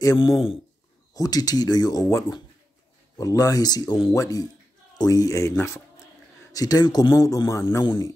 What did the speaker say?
E mon hutitiiɗo yo o waɗu. Wallahi, si on waɗi, on yi'ay nafa. Si tawi ko mawɗo ma nawni,